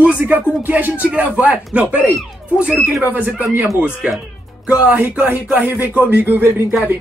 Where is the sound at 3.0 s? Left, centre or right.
Right.